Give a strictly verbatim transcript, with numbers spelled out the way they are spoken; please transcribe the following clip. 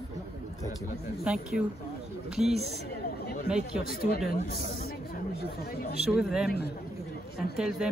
Thank you. Thank you. Please make your students show them and tell them.